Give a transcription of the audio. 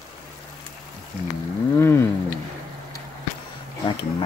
น่ากินมาก